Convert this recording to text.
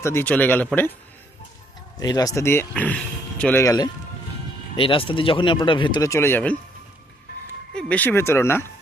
রাস্তা দিয়ে চলে গেলে পরে, এই রাস্তা দিয়ে চলে গেলে, এই রাস্তা দিয়ে যখনই আপনারা ভেতরে চলে যাবেন, বেশি ভেতরেও না।